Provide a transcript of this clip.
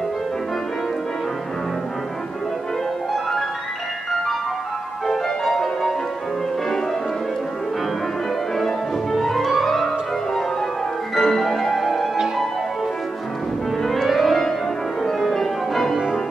(no speech)